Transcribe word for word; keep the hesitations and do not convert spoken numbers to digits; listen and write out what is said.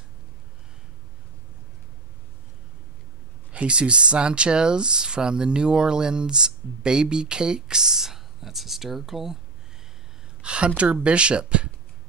Jesus Sanchez from the New Orleans Baby Cakes. That's hysterical. Hunter Bishop.